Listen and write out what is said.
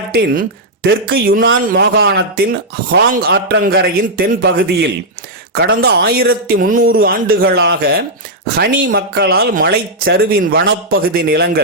நாட்டின் தெற்கு யுனான் மாகாணத்தின் ஹாங் ஆற்றங்கரையின் தென் பகுதியில் கடந்த 1300 ஆண்டுகளாக ஹனி மக்களால் மலைச்சரிவின் வனப்பகுதி நிலங்கள்.